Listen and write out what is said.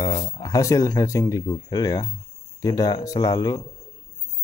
Hasil searching di Google ya tidak selalu.